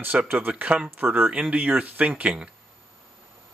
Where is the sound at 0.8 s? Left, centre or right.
Right.